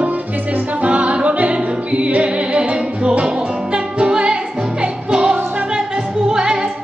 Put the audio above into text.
Que se escaparon en el viento. Después, ¿qué importa del después?